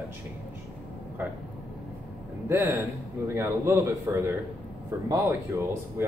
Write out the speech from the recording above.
Change. Okay. And then, moving out a little bit further, for molecules, we